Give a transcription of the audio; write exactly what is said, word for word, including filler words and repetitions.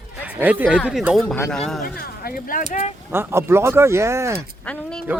애들 애들이 너무 많아. Are you blogger? 아, 아 블로거, 예. Anong name mo?